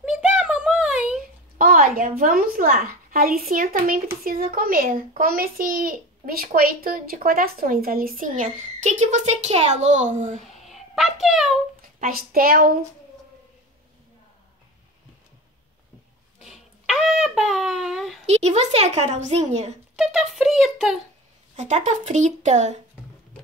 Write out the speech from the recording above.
Me dá, mamãe. Olha, vamos lá. A Alicinha também precisa comer. Come esse biscoito de corações, Alicinha. O que que você quer, Lola? Pastel. Pastel. Aba. E você, Carolzinha? Batata frita. Batata frita.